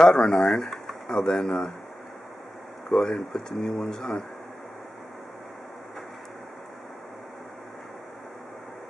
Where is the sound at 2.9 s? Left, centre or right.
Centre.